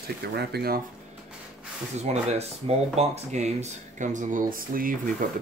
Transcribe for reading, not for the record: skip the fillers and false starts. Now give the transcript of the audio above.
Take the wrapping off. This is one of their small box games. Comes in a little sleeve, and you've got the